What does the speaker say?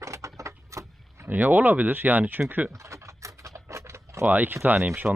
Ya olabilir yani çünkü iki taneymiş.